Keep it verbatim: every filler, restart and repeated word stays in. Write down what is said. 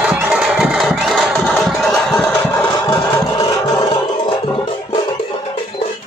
(no speech)